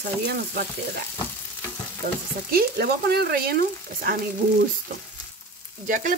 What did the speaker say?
Quesadilla nos va a quedar. Entonces aquí le voy a poner el relleno, pues a mi gusto. Ya que le